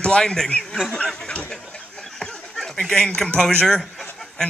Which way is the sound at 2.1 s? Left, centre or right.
Centre.